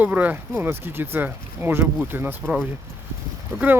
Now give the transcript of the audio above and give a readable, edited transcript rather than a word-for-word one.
Добре, ну наскільки це може бути насправді. Окремо.